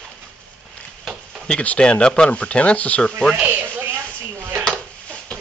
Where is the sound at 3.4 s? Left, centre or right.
Right.